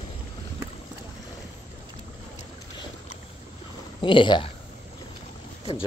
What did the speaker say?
Yeah. Good job.